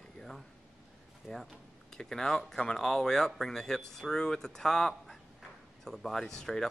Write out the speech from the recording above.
There you go. Yeah, kicking out, coming all the way up, bring the hips through at the top till the body's straight up.